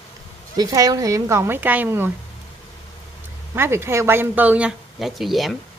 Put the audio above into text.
Viettel thì em còn mấy cây mọi người. Máy Viettel 340 nha, giá chưa giảm.